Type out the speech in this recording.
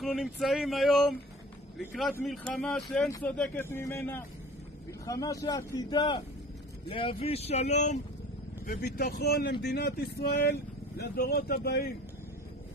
אנחנו נמצאים היום לקראת מלחמה שאין צודקת ממנה, מלחמה שעתידה להביא שלום וביטחון למדינת ישראל לדורות הבאים.